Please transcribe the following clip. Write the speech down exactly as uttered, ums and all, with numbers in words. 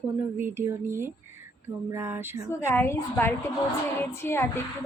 কোনো ভিডিও নিয়ে। তোমরা সো গাইস, বাড়িতে পৌঁছে গেছি আর দেখতে।